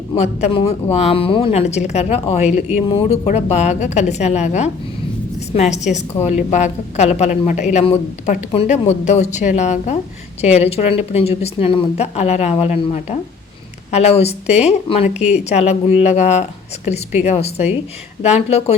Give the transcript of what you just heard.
మొత్తము వాము, నల్ల జీలకర్ర, ఆయిల్ ఈ మూడు కూడా బాగా కలిసేలాగా స్మాష్ చేసుకోవాలి. బాగా కలపాలన్నమాట. ఇలా ముద్ద పట్టుకుంటే ముద్ద వచ్చేలాగా చేయాలి. చూడండి, ఇప్పుడు నేను చూపిస్తున్నాను ముద్ద అలా రావాలన్నమాట. అలా వస్తే మనకి చాలా గుల్లగా క్రిస్పీగా వస్తాయి. దాంట్లో.